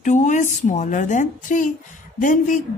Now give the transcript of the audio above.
2 is smaller than 3. Then we